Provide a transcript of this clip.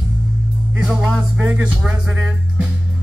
He's a Las Vegas resident.